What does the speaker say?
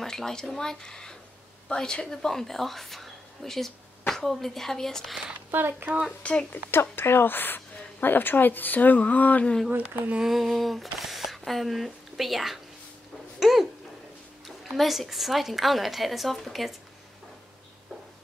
Much lighter than mine, but I took the bottom bit off, which is probably the heaviest, but I can't take the top bit off. Like, I've tried so hard and it won't come off. But yeah. Most exciting. I'm going to take this off because